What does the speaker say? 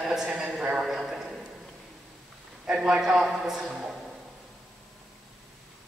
Puts him in rarer company. Ed Wyckoff was humble.